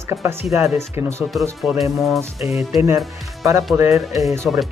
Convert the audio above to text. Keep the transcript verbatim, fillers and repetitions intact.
Capacidades que nosotros podemos eh, tener para poder eh, sobrepasar.